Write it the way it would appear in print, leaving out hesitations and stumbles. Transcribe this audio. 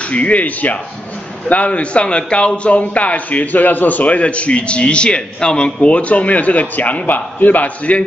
取越小。那你上了高中、大学之后，要做所谓的取极限。那我们国中没有这个讲法，就是把时间。